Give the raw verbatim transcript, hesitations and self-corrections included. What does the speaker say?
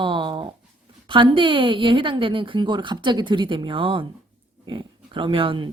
어, 반대에 해당되는 근거를 갑자기 들이대면, 예, 그러면.